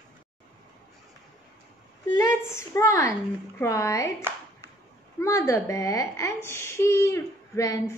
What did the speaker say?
Let's run, cried Mother Bear, and she ran.